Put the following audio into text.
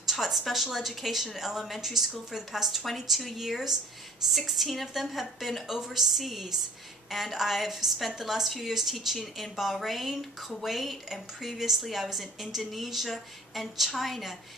Taught special education in elementary school for the past 22 years. 16 of them have been overseas, and I've spent the last few years teaching in Bahrain, Kuwait, and previously I was in Indonesia and China.